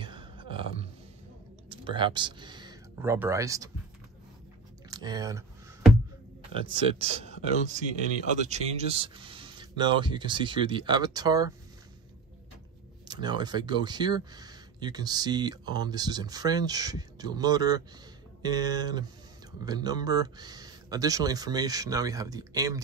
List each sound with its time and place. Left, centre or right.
0.0 s a sound: centre
1.7 s speech: centre
4.9 s speech: centre
6.5 s speech: centre
13.1 s speech: centre